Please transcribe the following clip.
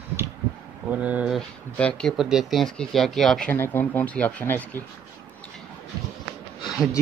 और बैक के ऊपर देखते हैं इसकी क्या क्या ऑप्शन है, कौन कौन सी ऑप्शन है इसकी। जी।